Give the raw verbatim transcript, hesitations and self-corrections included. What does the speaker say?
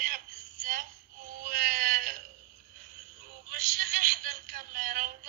بزاف و وماشي غير حدا الكاميرا.